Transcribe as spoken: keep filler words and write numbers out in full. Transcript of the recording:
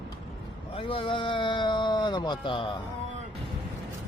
아이고, 아이고, 아이고, 넘어갔다.